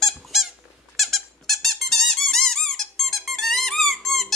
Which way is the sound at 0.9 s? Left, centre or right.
Centre.